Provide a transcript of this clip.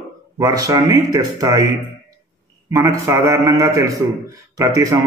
వర్షాన్ని తెస్తాయి. మనకు సాధారణంగా తెలుసు, ప్రతి సంవత్సరం.